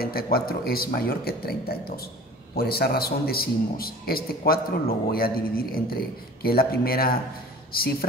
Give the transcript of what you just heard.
44 es mayor que 32. Por esa razón decimos, este 4 lo voy a dividir entre, que es la primera cifra.